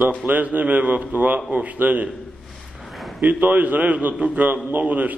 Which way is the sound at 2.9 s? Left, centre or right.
Centre.